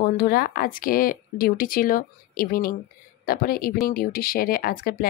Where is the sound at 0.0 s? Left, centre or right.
Left.